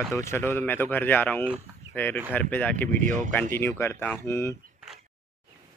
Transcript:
तो चलो, तो मैं तो घर जा रहा हूँ, फिर घर पे जाके वीडियो कंटिन्यू करता हूँ।